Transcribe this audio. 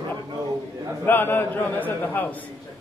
No, not a drone. That's at the house.